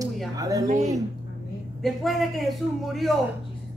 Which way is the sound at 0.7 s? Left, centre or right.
Right.